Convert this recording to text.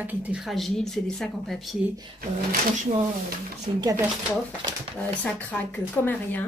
Qui étaient fragiles, c'est des sacs en papier. Franchement, c'est une catastrophe. Ça craque comme un rien.